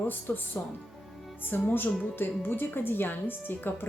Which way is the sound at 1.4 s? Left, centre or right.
Left.